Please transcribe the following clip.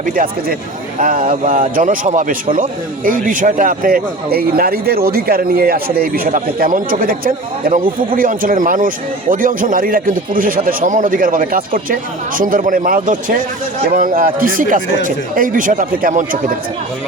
দাবিতে আজকে যে জনসমাবেশ হলো, এই বিষয়টা আপনি এই নারীদের অধিকার নিয়ে আসলে এই বিষয়টা আপনি কেমন চোখে দেখছেন? এবং উপকূলীয় অঞ্চলের মানুষ, অধিকাংশ নারীরা কিন্তু পুরুষের সাথে সমান অধিকারভাবে কাজ করছে, সুন্দরবনে মাছ ধরছে এবং কৃষি কাজ করছে, এই বিষয়টা আপনি কেমন চোখে দেখছেন?